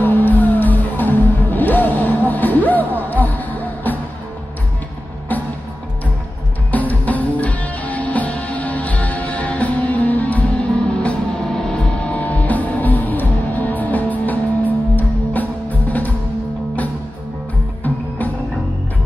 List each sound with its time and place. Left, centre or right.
0.0 s music: left
5.3 s music: left
6.7 s music: left